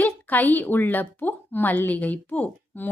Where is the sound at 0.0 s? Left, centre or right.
Left.